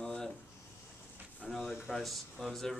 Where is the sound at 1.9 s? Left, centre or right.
Centre.